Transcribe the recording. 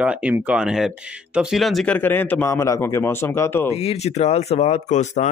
का इम्कान है। तफसीलन जिक्र करें तमाम इलाकों के मौसम का तो दीर, चित्राल, स्वात, कोहिस्तान।